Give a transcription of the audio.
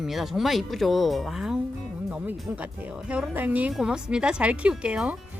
정말 이쁘죠? 와우, 너무 이쁜 것 같아요. 헤어론다형님 고맙습니다. 잘 키울게요.